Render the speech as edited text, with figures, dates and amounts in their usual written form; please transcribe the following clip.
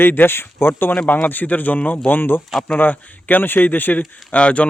এই দেশ বর্তমানে বাংলাদেশিদের জন্য বন্ধ, আপনারা কেন সেই দেশের জন।